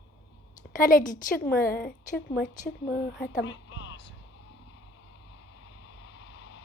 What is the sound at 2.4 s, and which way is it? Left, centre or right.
A woman's voice, left.